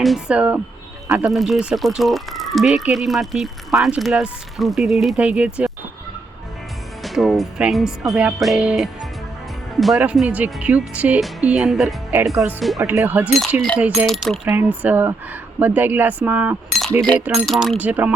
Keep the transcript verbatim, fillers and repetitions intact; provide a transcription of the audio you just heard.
Friends, આ તમે જોઈ શકો છો, બે કેરીમાંથી પાંચ glass Frooti ready થઈ ગઈ છે. તો ફ્રેન્ડ્સ, હવે આપણે બરફની જે ક્યુબ છે એ અંદર એડ કરશું, એટલે હજી ચીલ્ડ થઈ જાય. તો ફ્રેન્ડ્સ, બધા ગ્લાસમાં બે બે, ત્રણ ત્રણ જે પ્રમાણે.